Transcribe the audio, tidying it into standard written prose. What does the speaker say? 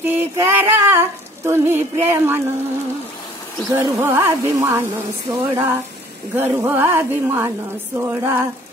करा तुम्ही प्रेमान, गर्व अभिमान सोडा, गर्व अभिमान सोडा.